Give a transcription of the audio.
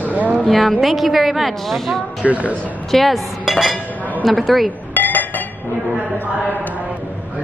Yum. Thank you very much. Thank you. Cheers, guys. Cheers. Number 3.